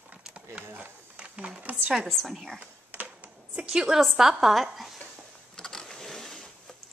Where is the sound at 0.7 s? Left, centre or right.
Right.